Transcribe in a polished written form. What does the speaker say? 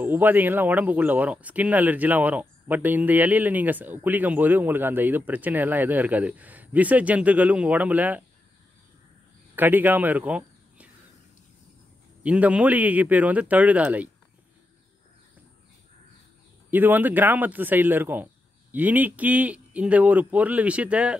உபாதைகள்லாம் உடம்புக்குள்ளே வரும், ஸ்கின் அலர்ஜிலாம் வரும். பட் இந்த இலையில் நீங்கள் குளிக்கும்போது உங்களுக்கு அந்த இது பிரச்சனை எல்லாம் எதுவும் இருக்காது. விஷ ஜந்துக்கள் உங்கள் உடம்புல கடிக்காமல் இருக்கும். இந்த மூலிகைக்கு பேர் வந்து தழுதாலை. இது வந்து கிராமத்து சைடில் இருக்கும். இன்னைக்கு இந்த ஒரு பொருள் விஷயத்த